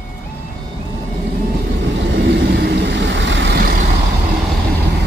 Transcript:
(no speech)